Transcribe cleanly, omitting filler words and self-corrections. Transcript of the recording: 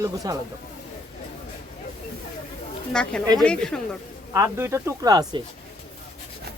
দেখেন অনেক সুন্দর। আর দুইটা টুকরা আছে।